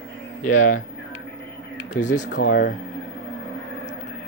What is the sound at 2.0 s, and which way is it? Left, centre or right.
Speech, left.